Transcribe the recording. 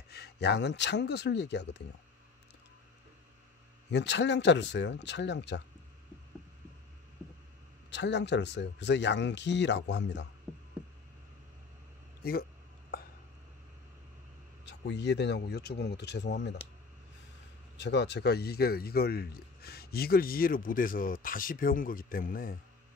양은 찬 것을 얘기하거든요. 이건 찰량자를 써요. 찰량자. 찰량자를 써요. 그래서 양기라고 합니다. 이거 자꾸 이해되냐고 여쭤보는 것도 죄송합니다. 제가 이걸 이해를 못해서 다시 배운 거기 때문에.